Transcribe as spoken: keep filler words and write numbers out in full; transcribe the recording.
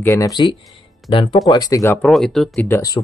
N F C, dan Poco X tiga Pro itu tidak support.